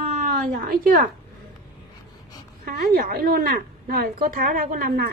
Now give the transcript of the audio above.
Giỏi chưa? Khá giỏi luôn nè. Rồi cô tháo ra cô làm lại.